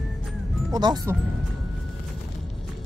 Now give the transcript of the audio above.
어, 나왔어.